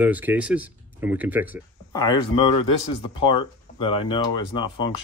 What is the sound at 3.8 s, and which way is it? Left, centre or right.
Speech, centre.